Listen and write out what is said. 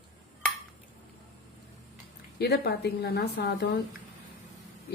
இதை பார்த்தீங்களன்னா சாதம்.